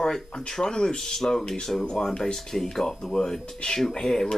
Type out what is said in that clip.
Alright, I'm trying to move slowly, so I'm basically got the word shoot here.